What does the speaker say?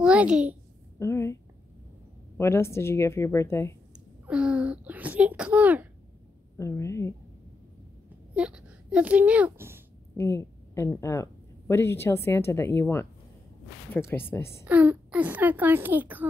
Ready. All right. What else did you get for your birthday? Arcade car. All right. No, nothing else. And what did you tell Santa that you want for Christmas? A shark arcade car.